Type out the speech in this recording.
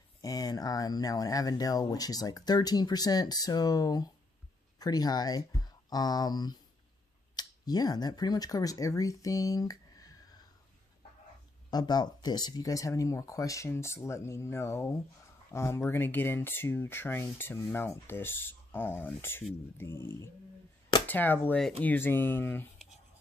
And I'm now in Avondale, which is like 13%, so pretty high. Yeah, that pretty much covers everything about this. If you guys have any more questions, let me know. We're going to get into trying to mount this onto the tablet using